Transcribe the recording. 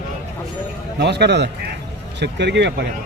नमस्कार दादा, शेतकरी की व्यापारी आपण?